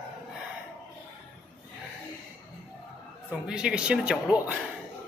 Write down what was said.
总归是一个新的角落。